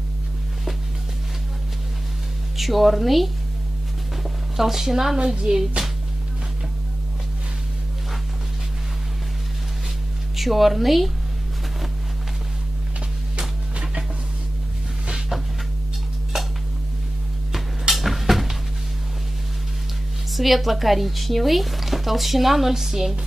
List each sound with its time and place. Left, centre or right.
2.5 s speech: centre
4.6 s speech: centre
5.2 s speech: centre
10.3 s speech: centre
13.4 s music: centre
15.0 s a sound: centre
20.3 s speech: centre